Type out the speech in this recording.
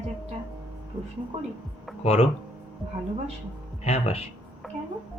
আজ একটা প্রশ্ন করি। করো। ভালোবাসো? হ্যাঁ বাসি। কেন?